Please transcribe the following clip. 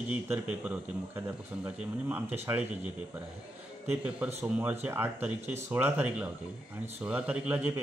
जे इतर पेपर होते मुख्याध्यापक संघाचे, म्हणजे आमच्या शाळेचे जे पेपर आहेत ते पेपर सोमवारचे 8 तारीखचे 16 तारीखला होते आणि 16 तारीखला जे.